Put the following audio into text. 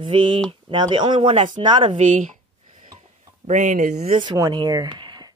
V. Now, the only one that's not a V brand is this one here.